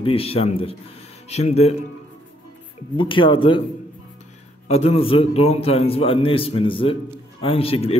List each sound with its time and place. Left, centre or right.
0.0 s a man's voice: left
3.0 s a man's voice: left
4.6 s a man's voice: left